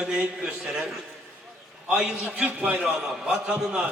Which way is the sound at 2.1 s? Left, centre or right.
Right.